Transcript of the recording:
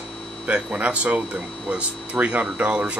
back when I sold them was $300.